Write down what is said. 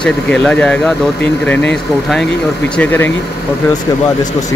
से धकेला जाएगा, 2-3 क्रेनें इसको उठाएंगी और पीछे करेंगी और फिर उसके बाद इसको।